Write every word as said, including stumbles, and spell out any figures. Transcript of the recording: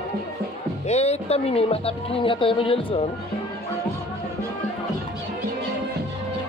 Eita, menino, mas tá pequenininha, tá evangelizando.